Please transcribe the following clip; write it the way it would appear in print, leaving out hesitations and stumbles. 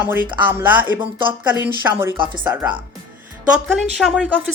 সামরিক আমলা এবং তৎকালীন সামরিক অফিসাররা। তৎকালীন সামরিক।